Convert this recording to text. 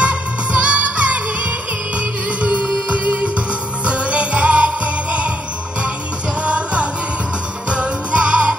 そばにいる、それだけで大丈夫。どんな。